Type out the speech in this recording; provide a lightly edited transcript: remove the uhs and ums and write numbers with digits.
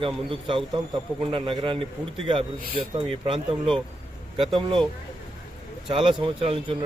ముందుకు సాగుతాం. తప్పకుండా నగరాన్ని పూర్తిగా అభివృద్ధి చేస్తాం. ఈ ప్రాంతంలో గతంలో చాలా సంవత్సరాల నుంచి ఉన్న